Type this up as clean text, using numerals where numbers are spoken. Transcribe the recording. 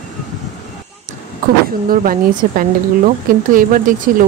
খুব সুন্দর বানিয়েছে প্যান্ডেলগুলো, কিন্তু এবার দেখছি।